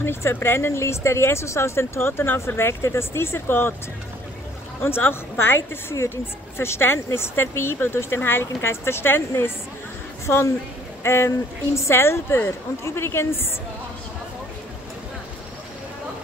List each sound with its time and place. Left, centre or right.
0.0 s speech: left
4.8 s speech: left
10.2 s speech: left